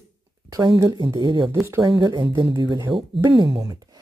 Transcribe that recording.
triangle and the area of this triangle, and then we will have bending moment.